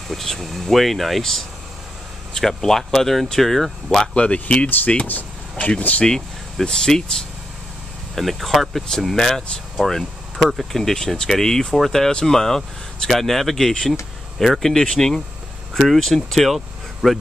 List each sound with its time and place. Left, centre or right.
0.1 s speech: centre
4.1 s speech: left
5.6 s speech: left
6.0 s speech: centre
8.2 s speech: centre
10.8 s speech: centre
16.4 s vehicle: centre